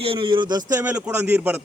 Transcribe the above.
ಏನು ಇರೋ ರಸ್ತೆ ಮೇಲೆ ಕೂಡ ನೀರು ಬರುತ್ತೆ.